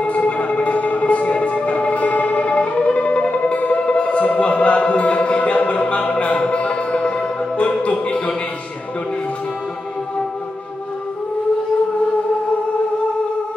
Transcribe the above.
Sebanyak-banyaknya manusia di sekitar kita. Sebuah lagu yang tidak bermakna untuk Indonesia. Indonesia.